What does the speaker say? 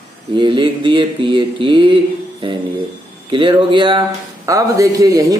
ये लिख दिए PATN, ये क्लियर हो गया। अब देखिए यहीं।